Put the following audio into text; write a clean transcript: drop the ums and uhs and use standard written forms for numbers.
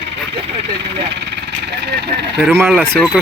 Perumalla Sivakrishna.